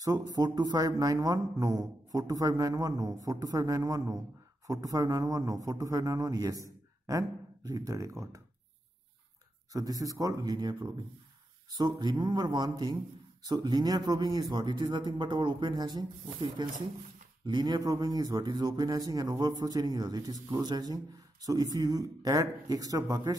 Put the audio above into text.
So 42591 no, 42591 no, 42591 no, 42591 no, 42591 yes, and read the record. So this is called linear probing. So remember one thing. So linear probing is what? It is nothing but our open hashing. Okay, you can see linear probing is what? It is open hashing, and overflow chaining is what? It is closed hashing. So if you add extra buckets,